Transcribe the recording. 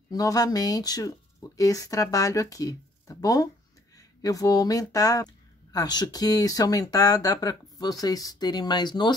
Novamente, esse trabalho aqui, tá bom? Eu vou aumentar, acho que se aumentar dá para vocês terem mais noção.